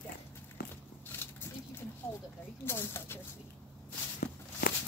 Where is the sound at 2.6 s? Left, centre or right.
Left.